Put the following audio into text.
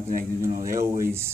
Like, you know, they always.